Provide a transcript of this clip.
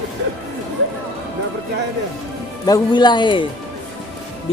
Nggak percaya dia. Udah aku bilang.